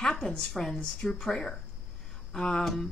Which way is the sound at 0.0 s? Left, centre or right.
Centre.